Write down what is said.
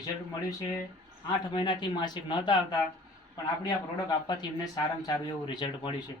Result મળ્યું છે. 8 મહિનાથી માસિક નહોતા આવતા, પણ આપણી આ પ્રોડક્ટ આપવાથી એમને સારામાં સારું એવું રિઝલ્ટ મળ્યું છે.